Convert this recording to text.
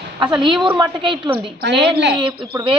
అసలు ఈ ఊరు మట్టుకే ఇట్లుంది. నేను ఇప్పుడు.